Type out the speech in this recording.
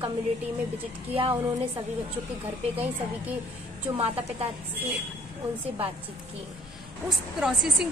Community में visit किया। उन्होंने सभी बच्चों के घर पे गई, सभी के जो माता पिता से उनसे बातचीत की। उस प्रोसेसिंग।